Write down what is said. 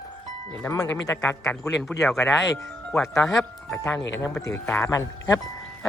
เดี๋ยวน้ำมันก็มีแตะกัดกันกูเล่นผู้เดียวก็ได้ กวาดต่อครับไปทางนี้ก็ยังไปถือตามันครับ